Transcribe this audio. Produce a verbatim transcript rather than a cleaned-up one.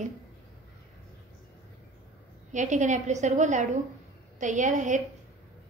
या ठिकाणी आपले सर्व लाडू तयार आहेत.